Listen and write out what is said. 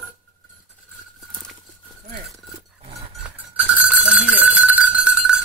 Come here. Come here.